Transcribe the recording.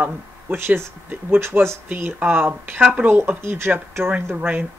which was the capital of Egypt during the reign